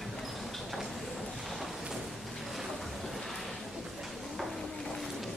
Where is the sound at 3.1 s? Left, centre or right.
Centre.